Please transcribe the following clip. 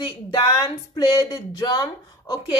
Dance, play the drum, okay?